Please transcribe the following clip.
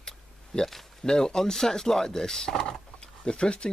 Yeah. Now, on sets like this, the first thing